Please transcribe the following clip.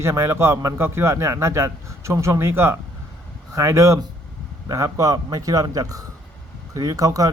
ใช่ไหมแล้วก็มันก็คิดว่าเนี่ยน่าจะช่วงนี้ก็ high เดิม นะครับ ก็ไม่คิดว่ามันจะ คือเขาก็